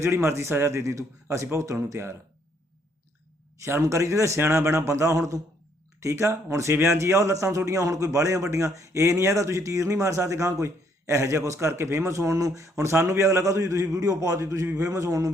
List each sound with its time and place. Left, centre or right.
0.0 s a man's voice: right
3.6 s a man's voice: right